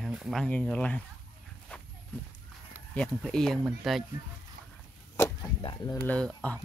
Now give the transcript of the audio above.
បាំងយើងយកឡានយ៉ាងផ្អៀងបន្តិចដាក់លើលើអស់។